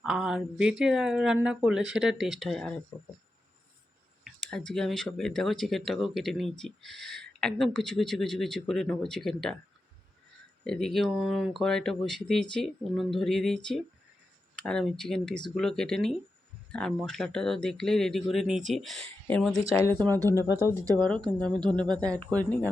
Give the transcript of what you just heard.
আর বেটে রান্না করলে সেটা টেস্ট হয় আরেক রকম। আজকে আমি সব দেখো চিকেনটাকেও কেটে নিয়েছি, একদম কুচি কুচি কুচি কুচি করে নেবো চিকেনটা। এদিকে কড়াইটা বসিয়ে দিয়েছি, উনুন ধরিয়ে দিয়েছি, আর আমি চিকেন পিসগুলো কেটে নিই। আর মশলাটা তো দেখলেই রেডি করে নিয়েছি। এর মধ্যে চাইলে তোমরা ধনে পাতাও দিতে পারো, কিন্তু আমি ধনে পাতা অ্যাড করিনি।